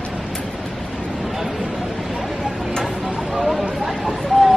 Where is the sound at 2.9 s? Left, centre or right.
Centre.